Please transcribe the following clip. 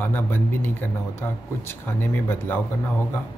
खाना बंद भी नहीं करना होता, कुछ खाने में बदलाव करना होगा।